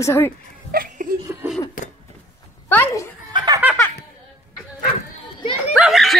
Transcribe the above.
Sorry.